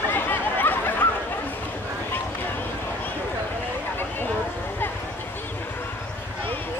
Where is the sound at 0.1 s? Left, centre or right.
Left.